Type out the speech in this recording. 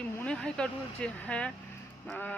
মনে হয় কারোর যে হ্যাঁ।